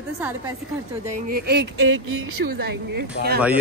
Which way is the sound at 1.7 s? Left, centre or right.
Right.